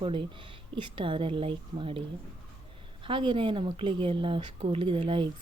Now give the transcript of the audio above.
ಇಷ್ಟ ಆದರೆ ಲೈಕ್ ಮಾಡಿ. ಹಾಗೆಯೇ ನಮ್ಮ ಮಕ್ಕಳಿಗೆಲ್ಲ ಸ್ಕೂಲಿಗೆಲ್ಲ.